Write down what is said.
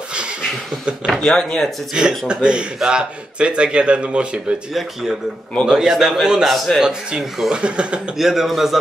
Ja nie, cycki muszą być. A, cycek jeden musi być. Jaki jeden? No Mogą być nawet jeden u nas trzy. W odcinku. Jeden u nas.